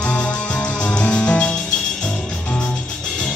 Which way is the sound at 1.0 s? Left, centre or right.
Centre.